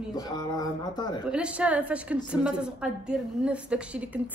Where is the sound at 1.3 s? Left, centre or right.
Centre.